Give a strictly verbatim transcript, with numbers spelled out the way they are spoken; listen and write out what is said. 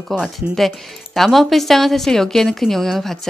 것 같은데, 암호화폐 시장은 사실 여기에는 큰 영향을 받지